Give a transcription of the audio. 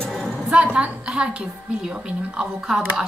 Zaten herkes biliyor benim avokado.